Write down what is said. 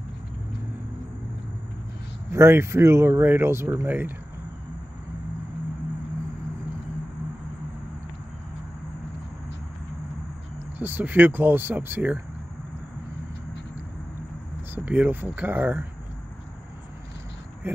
Very few Laredos were made. Just a few close-ups here. It's a beautiful car. It